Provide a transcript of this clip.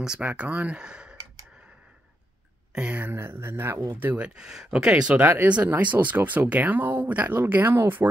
Back on, and then that will do it. Okay, so that is a nice little scope. So Gamo, that little Gamo